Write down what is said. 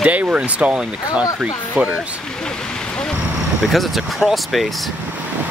Today we're installing the concrete footers. Because it's a crawl space,